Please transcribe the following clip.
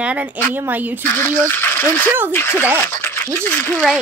Ad on any of my YouTube videos until today, which is great.